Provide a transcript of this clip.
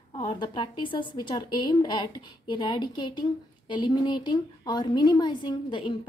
Or the practices which are aimed at eradicating, eliminating or minimizing the impact.